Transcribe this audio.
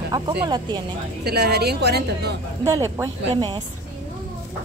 ¿A cómo la tiene? Se la dejaría en 40, ¿no? Dale pues, deme esa.